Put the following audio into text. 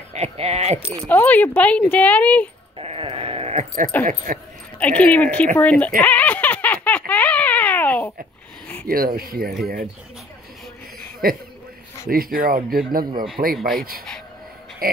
Oh, you're biting Daddy? I can't even keep her in the... Ow! You little shithead. At least they're all just nothing but play bites.